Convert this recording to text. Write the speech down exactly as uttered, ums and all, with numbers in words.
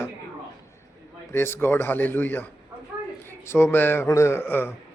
Praise God, hallelujah. سو میں ہن ا،